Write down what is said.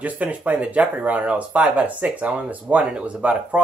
Just finished playing the Jeopardy round and I was 5 out of 6. I only missed one and it was about a